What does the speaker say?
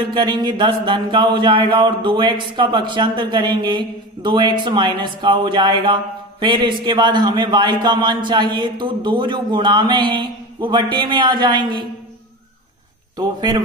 करेंगे 10 धन का हो जाएगा और 2x का पक्षांतर करेंगे 2x minus का हो जाएगा। फिर इसके बाद हमें y का मान चाहिए तो 2 जो गुणा में है वो बटे में आ जाएंगे, तो फिर।